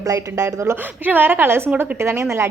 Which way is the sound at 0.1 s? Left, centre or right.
Right.